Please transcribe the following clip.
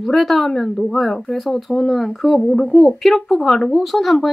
물에 닿으면 녹아요. 그래서 저는 그거 모르고 peel off 바르고 손 한번.